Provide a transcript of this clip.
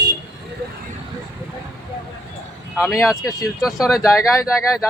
আমি আজকে শিলচর শহরে জায়গায় জায়গায়।